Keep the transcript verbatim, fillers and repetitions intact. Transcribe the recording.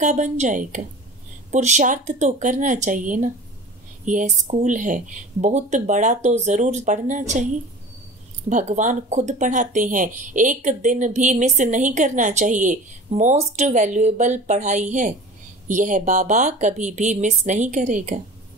बन जाएगा। पुरुषार्थ तो करना चाहिए ना। यह स्कूल है, बहुत बड़ा तो जरूर पढ़ना चाहिए। भगवान खुद पढ़ाते हैं, एक दिन भी मिस नहीं करना चाहिए। मोस्ट वैल्यूएबल पढ़ाई है यह, बाबा कभी भी मिस नहीं करेगा।